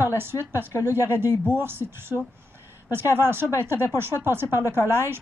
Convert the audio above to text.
Par la suite, parce que là, il y aurait des bourses et tout ça. Parce qu'avant ça, ben, tu n'avais pas le choix de passer par le collège.